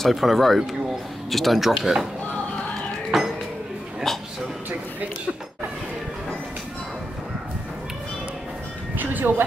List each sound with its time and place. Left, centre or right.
0.0 s speech: centre
3.1 s a sound: centre
8.9 s music: right